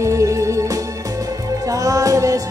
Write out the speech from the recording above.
Tal vez.